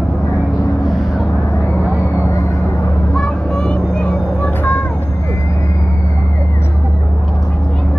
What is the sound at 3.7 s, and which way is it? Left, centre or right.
Vehicle, centre.